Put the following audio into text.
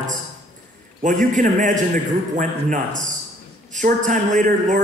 Well, you can imagine the group went nuts. Short time later, Lord